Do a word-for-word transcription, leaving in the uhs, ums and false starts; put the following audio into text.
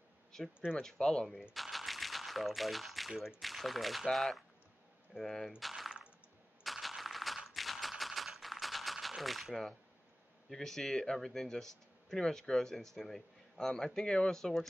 Should pretty much follow me. So if I just do like something like that, and then I'm just gonna, you can see everything just pretty much grows instantly. Um, I think it also works.